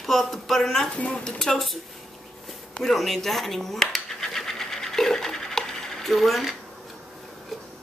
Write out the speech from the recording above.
Pull out the butter knife, move the toaster. We don't need that anymore. Go in.